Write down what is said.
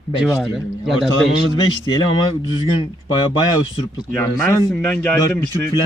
Civarı. 5 diyelim yani. Ya da Ortalamamız 5 diyelim ama düzgün baya baya üstürüplü Ya kullanırsan Mersin'den geldim işte. 4,5 falan.